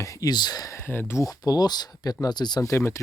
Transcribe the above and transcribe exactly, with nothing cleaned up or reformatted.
Із двох полос п'ятнадцять сантиметрів.